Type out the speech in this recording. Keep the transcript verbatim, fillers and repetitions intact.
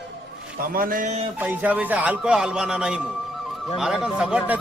તમને પૈસા પૈસા હાલ કોઈ હાલવાના નહીં. હું મારા કન સગવડ નથી.